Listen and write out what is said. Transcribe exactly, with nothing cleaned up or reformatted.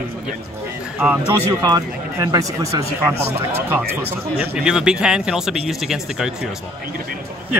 Yep. Um, draws you a card and basically says you can't bottom deck cards for the turn. Yep. If you have a big hand, can also be used against the Goku as well. Yeah.